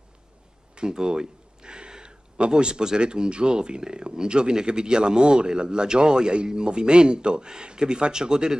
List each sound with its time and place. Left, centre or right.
0.7 s speech: right